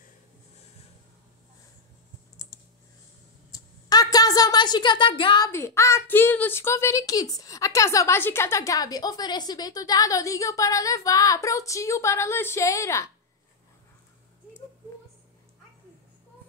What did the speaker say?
A Casa Mágica da Gabi, aqui no Discovery Kids. A Casa Mágica da Gabi, oferecimento da Danoninho para levar, prontinho para a lancheira.